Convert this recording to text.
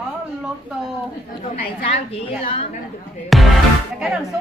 Lô tô. Cái này sao chị lo? Cái đó là số.